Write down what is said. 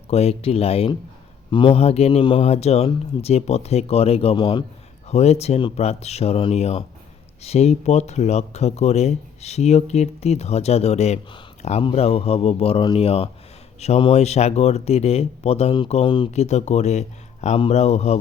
কয়েকটি লাইন। মহাজ্ঞানী মহাজন যে পথে করে গমন, হয়েছেন প্রাতঃস্মরণীয়। সেই পথ লক্ষ্য করে স্বীয় কীর্তি ধ্বজা ধরে আমরাও হব বরণীয়। সময় সাগর তীরে পদাঙ্ক অঙ্কিত করে আমরাও হব।